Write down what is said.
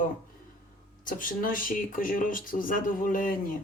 Co przynosi koziorożcu zadowolenie.